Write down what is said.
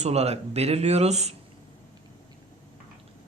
Olarak belirliyoruz.